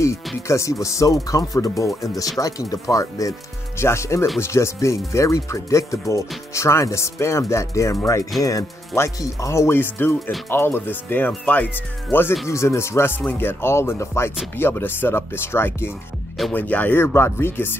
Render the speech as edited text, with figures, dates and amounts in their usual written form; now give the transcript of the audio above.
Because he was so comfortable in the striking department, Josh Emmett was just being very predictable, trying to spam that damn right hand like he always do in all of his damn fights. Wasn't using his wrestling at all in the fight to be able to set up his striking. And when Yair Rodriguez